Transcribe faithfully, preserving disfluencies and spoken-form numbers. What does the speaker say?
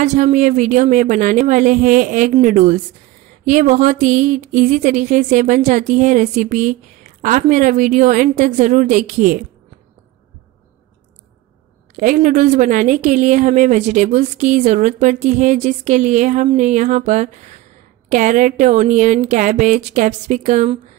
आज हम ये वीडियो में बनाने वाले हैं एग नूडल्स। ये बहुत ही इजी तरीके से बन जाती है रेसिपी। आप मेरा वीडियो एंड तक ज़रूर देखिए। एग नूडल्स बनाने के लिए हमें वेजिटेबल्स की ज़रूरत पड़ती है, जिसके लिए हमने यहाँ पर carat, onion, cabbage, capsicum.